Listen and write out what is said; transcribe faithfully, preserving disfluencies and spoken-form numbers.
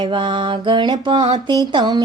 આવ્યા ગણપતિ તમે.